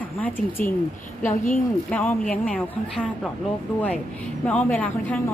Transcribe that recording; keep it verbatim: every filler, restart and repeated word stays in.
สามารถจริงๆแล้วยิ่งแม่อ้อมเลี้ยงแมวค่อนข้างปลอดโรคด้วยแม่อ้อมเวลาค่อนข้างน้อย